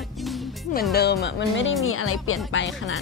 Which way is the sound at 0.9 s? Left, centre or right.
Left.